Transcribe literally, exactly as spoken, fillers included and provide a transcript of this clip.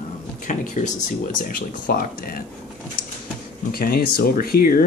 I'm kind of curious to see what it's actually clocked at. Okay, so over here,